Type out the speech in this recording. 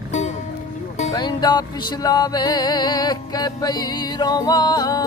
پینڈا پچھلا ویکھ کے پئی روواں۔